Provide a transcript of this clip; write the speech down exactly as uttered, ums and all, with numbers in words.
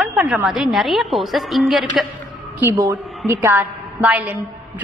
பண்ற மாதிரி நிறைய கோர்சஸ் இங்க இருக்கு. Keyboard, guitar, violin.